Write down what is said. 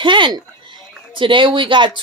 10. Today we got